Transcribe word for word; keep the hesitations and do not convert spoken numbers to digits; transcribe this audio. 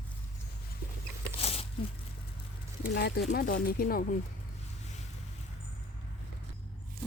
เวลาเติบมาดอนนี้พี่น้องคุณ